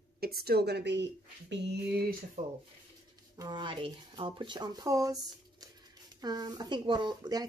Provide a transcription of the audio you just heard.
It's still going to be beautiful. Alrighty, I'll put you on pause. I think the only